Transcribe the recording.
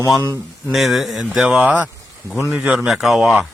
ওমানের দেওয়া ঘূর্ণিঝড় মেকাওয়া।